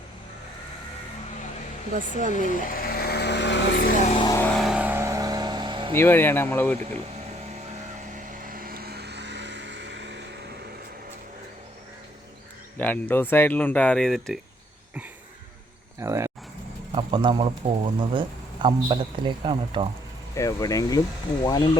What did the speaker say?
Bus വന്നില്ല. Bus. ഈ വഴിയാണ് നമ്മളെ വീട്ടിലേക്കുള്ളത്. 2 ദിവസമായിട്ടുള്ളൂ ടാർ ചെയ്തിട്ട്. അതാണ്. അപ്പം നമ്മൾ പോകുന്നത് അമ്പലത്തിലേക്കാണ് കേട്ടോ. എവിടെയെങ്കിലും പോകാനുണ്ട്.